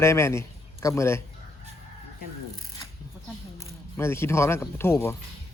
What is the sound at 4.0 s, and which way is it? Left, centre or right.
Speech, centre.